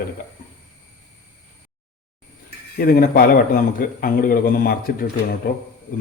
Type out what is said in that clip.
എടുക്കാം. ഇതിങ്ങനെ പല വട്ടം നമുക്ക് അങ്ങോട്ട് ഇങ്ങോട്ടൊക്കെ ഒന്ന് മറിച്ചിട്ടിട്ട് വേണം കേട്ടോ.